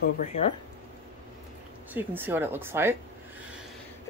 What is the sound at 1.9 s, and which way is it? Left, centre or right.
Speech, centre.